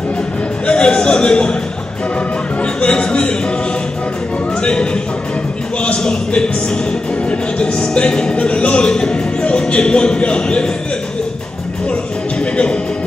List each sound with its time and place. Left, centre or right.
0.7 s a sound: centre
2.6 s speech: centre
5.8 s speech: centre